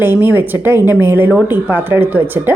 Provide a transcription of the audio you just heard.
ഫ്ലെയിമിൽ വെച്ചിട്ട് അതിന്റെ മേളിലോട്ട് ഈ പാത്രം എടുത്ത് വെച്ചിട്ട്.